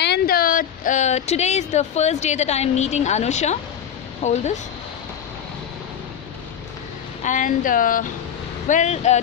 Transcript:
And today is the first day that I'm meeting Anusha. Hold this. And